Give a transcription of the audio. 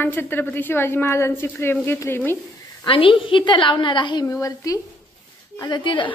छत्रपती शिवाजी महाराजांची फ्रेम घेतली मी आणि हिथं लावणार आहे मी वरती. आता तिथं.